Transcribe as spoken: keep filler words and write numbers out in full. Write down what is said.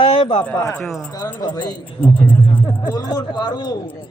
બાપા. કારણ કે ભાઈ, બોલવું ને પારવું.